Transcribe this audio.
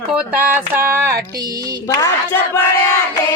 कोतासाठी. भात पळ्या.